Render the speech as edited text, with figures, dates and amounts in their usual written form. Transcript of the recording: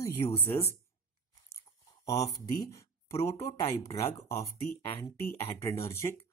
Uses of the prototype drug of the antiadrenergic